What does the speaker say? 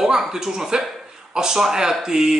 Årgang, det er 2005, og så er det.